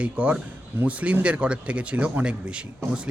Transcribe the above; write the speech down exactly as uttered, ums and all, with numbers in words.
এই কর মুসলিমদের করের থেকে ছিল অনেক বেশি। মুসলিম।